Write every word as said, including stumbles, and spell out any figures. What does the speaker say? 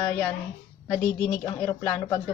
Yan, nadidinig ang eroplano pag.